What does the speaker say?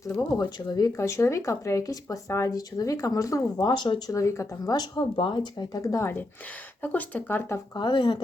Впливового чоловіка, чоловіка при якійсь посаді, чоловіка, можливо, вашого чоловіка, там, вашого батька і так далі. Також ця карта вказує на те,